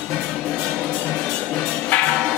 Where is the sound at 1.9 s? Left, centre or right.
Centre.